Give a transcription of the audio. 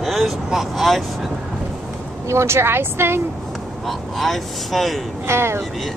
Where's my iPhone? You want your ice thing? My iPhone, you idiot.